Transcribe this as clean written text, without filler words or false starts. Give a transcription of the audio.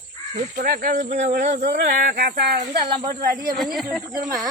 சூப்பராக இருக்கிறது. பின்ன இவ்வளோ தூரம் காசா இருந்து எல்லாம் போட்டு ரெடியாக பண்ணி சுட்டுக்கிறோமா.